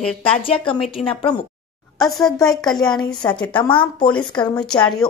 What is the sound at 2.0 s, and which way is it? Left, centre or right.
Speech, centre.